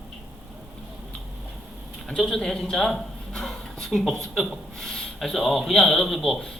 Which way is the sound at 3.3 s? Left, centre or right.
Centre.